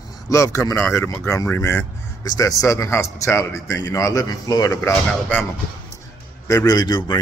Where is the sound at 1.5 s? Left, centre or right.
Left.